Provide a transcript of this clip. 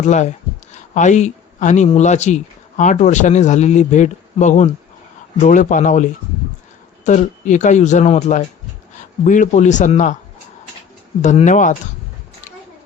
म्हटलं आहे, आई आणि मुलाची 8 वर्षांनी झालेली भेट बघून डोळे पाणावले. तर एका युजरनं म्हटलं आहे, बीड पोलिसांना धन्यवाद.